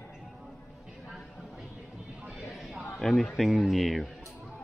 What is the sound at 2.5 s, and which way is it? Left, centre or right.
Chatter, centre.